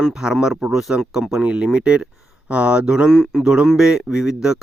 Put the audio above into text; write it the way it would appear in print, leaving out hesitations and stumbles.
Farmer producer company limited, Dhodambe विविध.